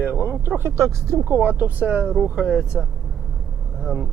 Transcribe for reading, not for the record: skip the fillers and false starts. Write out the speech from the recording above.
Воно трохи так стрімковато все рухається.